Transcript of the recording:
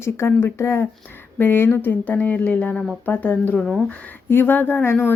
Chicken ಬಿಟ್ಟರೆ ಬೇರೆ ಏನೂ ತಿಂತಾನೇ ಇರಲಿಲ್ಲ ನಮ್ಮಪ್ಪ ತಂದ್ರೂ. ಇವಾಗ ನಾನು.